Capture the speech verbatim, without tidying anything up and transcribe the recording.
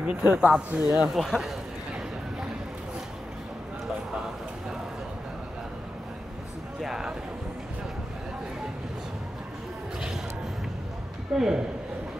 你特大只呀！是假的。对。